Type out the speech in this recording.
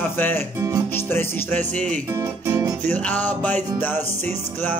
Kaffee, stressig, stressig, viel Arbeit, das ist klar.